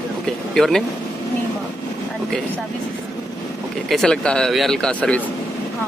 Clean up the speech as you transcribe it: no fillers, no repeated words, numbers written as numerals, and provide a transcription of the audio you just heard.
Okay, your name? Neema. Okay. Service is good. Okay, कैसा लगता है VRL का सर्विस? हाँ।